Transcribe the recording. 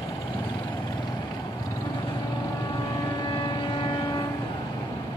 (no speech)